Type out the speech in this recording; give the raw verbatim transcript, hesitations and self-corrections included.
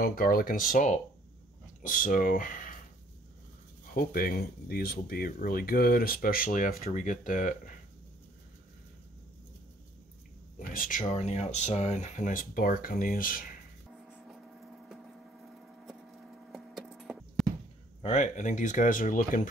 Garlic and salt. So hoping these will be really good, especially after we get that nice char on the outside, a nice bark on these. All right, I think these guys are looking